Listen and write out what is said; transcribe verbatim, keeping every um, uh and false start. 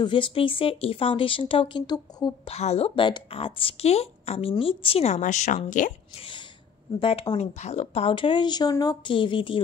জুভিয়াস প্লেসের এই ফাউন্ডেশনটাও কিন্তু খুব ভালো, বাট আজকে আমি নিচ্ছি না আমার সঙ্গে, বাট অনেক ভালো। পাউডারের জন্য কেভিডি।